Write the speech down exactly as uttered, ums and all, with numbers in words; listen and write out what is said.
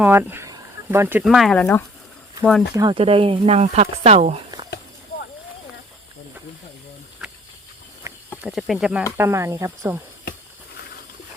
ฮอด บอนจุดหมายแล้วเนาะ บอนที่เราจะได้นั่งพักเสา ก็จะเป็นจะมาประมาณนี้ครับผู้ชม